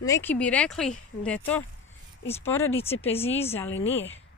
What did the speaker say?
Neki bi rekli da je to iz porodice Peziza, ali nije.